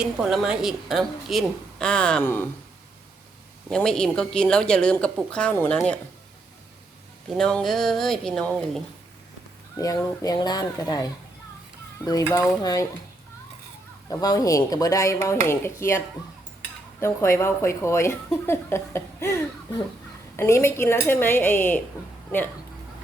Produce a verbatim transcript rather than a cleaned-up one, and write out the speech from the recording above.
กินผลไม้อีก เอากิน อ้าม ยังไม่อิ่มก็กินแล้วอย่าลืมกระปุกข้าวหนูนะเนี่ย พี่น้องเอ้ย พี่น้องเอ้ย เลี้ยงลูกเลี้ยงหล้านก็ได้ เบยเบ้าให้ ก็เบ้าเหงก็บ่ได้เบ้าเหงก็เครียด ต้องคอยเบ้าคอยคอย อันนี้ไม่กินแล้วใช่ไหมไอ เนี่ย